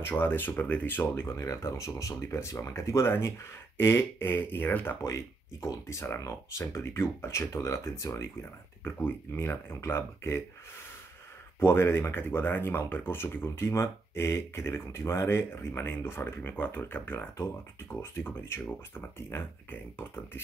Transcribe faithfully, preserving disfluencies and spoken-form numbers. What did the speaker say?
Ah, adesso perdete i soldi, quando in realtà non sono soldi persi ma mancati guadagni, e, e in realtà poi i conti saranno sempre di più al centro dell'attenzione di qui in avanti. Per cui il Milan è un club che può avere dei mancati guadagni, ma un percorso che continua e che deve continuare rimanendo fra le prime quattro del campionato a tutti i costi, come dicevo questa mattina, che è importantissimo.